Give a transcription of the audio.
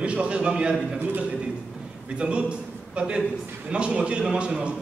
מישהו אחר בא מיד בהתנגדות תכליתית, בהיצמדות פתטית, למה שהוא מכיר ומה שנוח לו.